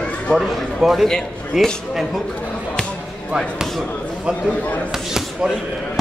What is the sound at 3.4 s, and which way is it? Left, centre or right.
Speech, centre.